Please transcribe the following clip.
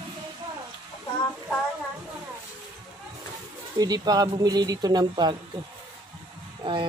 Pwede pa ka bumili dito ng bag.